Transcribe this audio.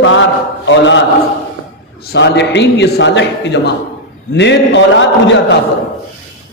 Car औलाद, सालिहीन ये सालिह की जमा, नेक औलाद मुझे अता फरमा।